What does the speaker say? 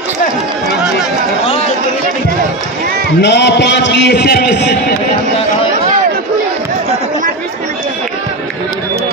9-5 की सर्विस।